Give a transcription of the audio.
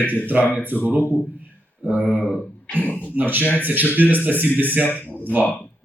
Травня цього року навчається 472.